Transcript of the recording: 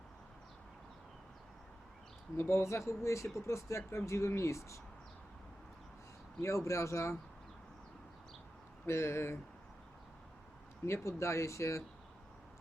No bo zachowuje się po prostu jak prawdziwy mistrz. Nie obraża, nie poddaje się.